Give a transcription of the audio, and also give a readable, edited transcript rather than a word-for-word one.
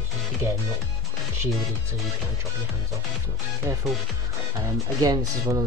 Again, not shielded, so you can chop your hands off if you're not too careful. Again, this is one of